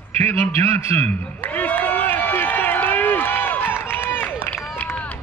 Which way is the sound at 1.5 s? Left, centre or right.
Left.